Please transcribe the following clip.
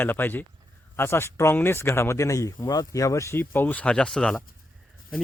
पाहिजे असा स्ट्रॉंगनेस घडामध्ये नाही आहे. मुळात यावर्षी पाऊस हा जास्त झाला. आणि